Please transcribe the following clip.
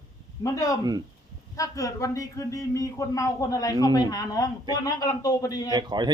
เหมือนเดิม ถ้าเกิดวันดีคืนดีมีคนเมาคนอะไรเข้าไปหาน้อง เพราะน้องกำลังโตพอดีไง แต่ขอให้